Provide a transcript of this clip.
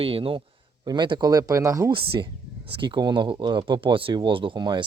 Ну, розумієте, коли при нагрузці, скільки воно пропорцію воздуху має.